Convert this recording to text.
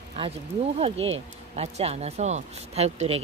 아주 묘하게 맞지 않아서 다육도리에게.